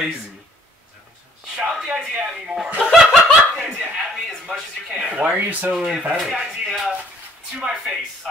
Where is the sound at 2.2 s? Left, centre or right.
Centre.